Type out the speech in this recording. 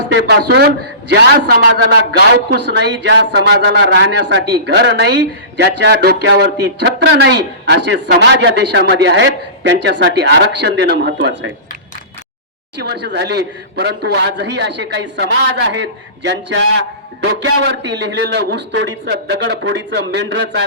पासून ज्या समाजाला गावकूस नाही, ज्या समाजाला राहण्यासाठी घर नाही, ज्याच्या डोक्यावरती छत्र नाही, असे समाज या देशामध्ये आहेत, त्यांच्यासाठी आरक्षण देणं महत्वाचं आहे. वर्ष झाली, परंतु आजही असे काही समाज आहेत ज्यांच्या डोक्यावरती लिहिलेलं ऊसतोडीचं, दगडफोडीचं, मेंढरं.